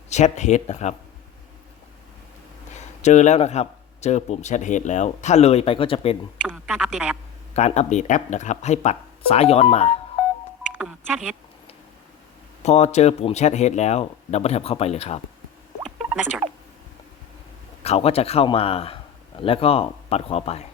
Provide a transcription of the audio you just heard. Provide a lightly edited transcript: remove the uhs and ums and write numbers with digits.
Chat Head นะครับ เจอแล้วนะครับ เจอปุ่ม Chat Head แล้ว ถ้าเลยไปก็จะเป็น ปุ่มการอัปเดตแอป การอัปเดตแอปนะครับ ให้ปัดซ้ายย้อนมา ปุ่ม Chat Head พอเจอปุ่ม Chat Head แล้ว double tap เข้าไปเลยครับ Messenger. เขาก็จะเข้ามาแล้วก็ปัดขวาไป